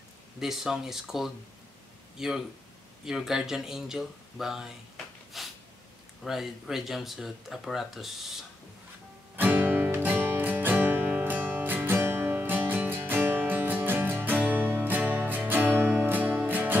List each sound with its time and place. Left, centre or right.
0.4 s speech: centre
5.3 s snort: centre
6.2 s speech: centre
9.4 s music: right